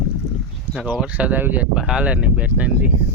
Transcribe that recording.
નકર વરસાદ આવી જાય તો હાલે નહીં 2-3 દી.